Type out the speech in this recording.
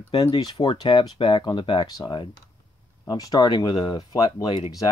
Bend these four tabs back on the back side. I'm starting with a flat blade X-Acto.